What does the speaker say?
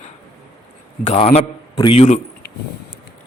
గానప్రియులు.